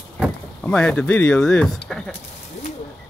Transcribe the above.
I might have to video this.